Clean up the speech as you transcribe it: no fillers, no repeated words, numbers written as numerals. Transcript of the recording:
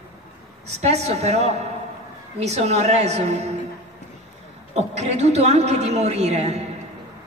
Spesso però mi sono arreso, ho creduto anche di morire.